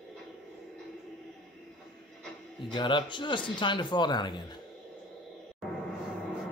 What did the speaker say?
He got up just in time to fall down again.